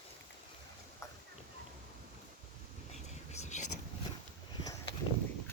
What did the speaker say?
Не дивися, що це.